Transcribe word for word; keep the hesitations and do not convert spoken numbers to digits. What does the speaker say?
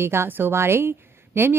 ကဆိုပါတယ်။ နယ်မြေ